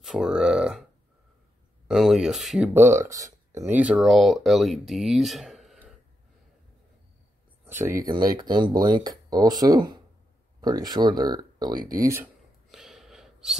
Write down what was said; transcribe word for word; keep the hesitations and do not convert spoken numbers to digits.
for uh, only a few bucks. And these are all L E Ds, so you can make them blink also. Pretty sure they're L E Ds.